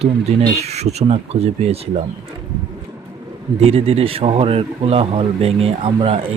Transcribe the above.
নতুন দিনের সূচনা খুঁজে পেয়েছিলাম। ধীরে ধীরে শহরের কোলাহল ভেঙে আমরা।